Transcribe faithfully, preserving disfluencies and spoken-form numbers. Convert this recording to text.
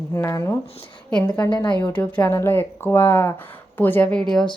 అనుకుంటున్నాను. ఎందుకంటే నా యూట్యూబ్ ఛానల్లో ఎక్కువ పూజ వీడియోస్.